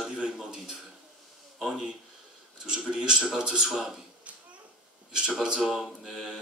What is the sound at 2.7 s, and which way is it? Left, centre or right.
A man's voice, right.